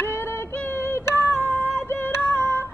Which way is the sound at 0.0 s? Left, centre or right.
Left.